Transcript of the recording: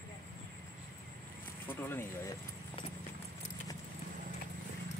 ছোট হলে নিয়ে যাওয়া যায়।